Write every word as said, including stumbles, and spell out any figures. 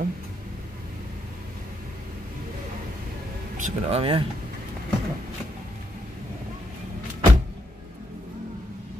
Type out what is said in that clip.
Masuk ke dalam ya.